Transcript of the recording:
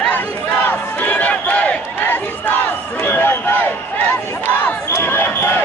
Résistance, liberté, résistance, liberté, résistance, liberté.